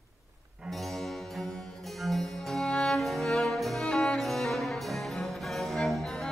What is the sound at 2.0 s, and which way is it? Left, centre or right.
Music, centre.